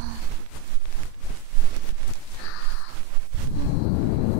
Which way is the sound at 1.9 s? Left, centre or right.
Left.